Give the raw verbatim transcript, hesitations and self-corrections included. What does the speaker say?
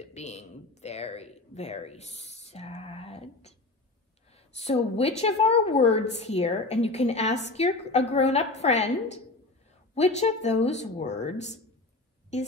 Being very, very sad. So which of our words here, and you can ask your a grown-up friend, which of those words is